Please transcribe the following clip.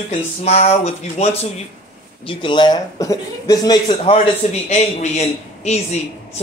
You can smile if you want to, you can laugh. This makes it harder to be angry and easy to